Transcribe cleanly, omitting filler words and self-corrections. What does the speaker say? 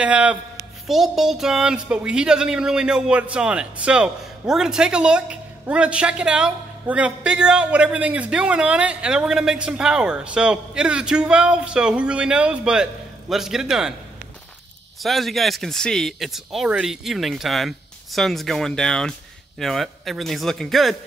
Have full bolt-ons, but he doesn't even really know what's on it. So we're gonna take a look, we're gonna check it out, we're gonna figure out what everything is doing on it, and then we're gonna make some power. So it is a 2-valve, so who really knows, but let's get it done. So as you guys can see, it's already evening time. Sun's going down, you know, everything's looking good.